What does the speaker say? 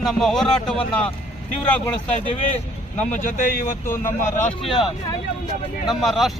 ನಮ್ಮ ಹೋರಾಟವನ್ನ ತೀವ್ರಗೊಳಿಸ್ತಾ ಇದ್ದೀವಿ. ನಮ್ಮ ಜೊತೆ ಇವತ್ತು ನಮ್ಮ ರಾಷ್ಟ್ರೀಯ.